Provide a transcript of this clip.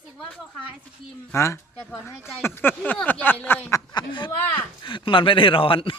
สึกว่าพ่อค้าไอศครีม ฮะ จะถอนหายใจเฮือกใหญ่เลย เพราะว่า มันไม่ได้ร้อน